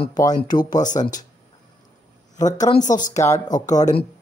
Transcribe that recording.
1.2%. Recurrence of SCAD occurred in